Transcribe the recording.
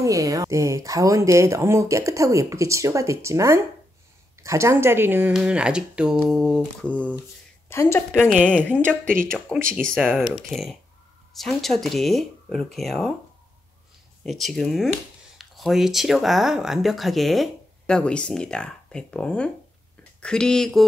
이에요. 네, 가운데 너무 깨끗하고 예쁘게 치료가 됐지만 가장자리는 아직도 그 탄저병의 흔적들이 조금씩 있어요. 이렇게 상처들이 이렇게요. 네, 지금 거의 치료가 완벽하게 가고 있습니다. 백봉. 그리고